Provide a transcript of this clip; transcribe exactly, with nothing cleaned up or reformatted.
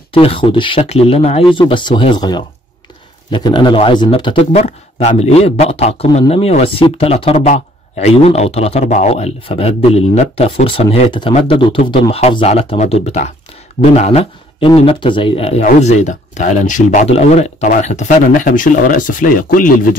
تاخد الشكل اللي أنا عايزه بس وهي صغيرة. لكن أنا لو عايز النبتة تكبر بعمل إيه؟ بقطع القمه النامية واسيب تلات أربع عيون أو تلات أربع عقل، فبدي للنبته فرصة ان هي تتمدد وتفضل محافظة على التمدد بتاعها. بمعنى ان نبته زي عود زي ده، تعالى نشيل بعض الأوراق. طبعا إحنا اتفقنا ان إحنا بنشيل الأوراق السفليه كل الفيديو.